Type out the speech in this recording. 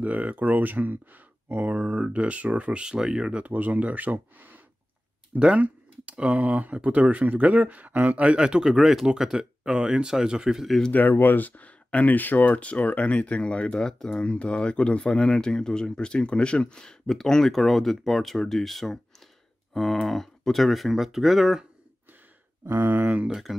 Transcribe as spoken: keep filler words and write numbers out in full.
The corrosion or the surface layer that was on there. So then uh, I put everything together, and I, I took a great look at the uh, insides of if, if there was any shorts or anything like that, and uh, I couldn't find anything. It was in pristine condition, but only corroded parts were these. So uh, put everything back together, and I can